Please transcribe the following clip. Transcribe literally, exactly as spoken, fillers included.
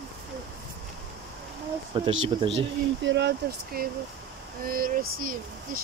Подожди, подожди. Императорской э, России.